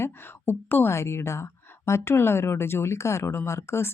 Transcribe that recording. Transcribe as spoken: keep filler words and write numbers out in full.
ഉപ്പ് വാരിയിടുക, മറ്റുള്ളവരോട്, ജോലിക്കാരോടും വർക്കേഴ്സ്.